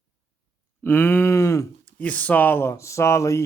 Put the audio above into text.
І сало, сало.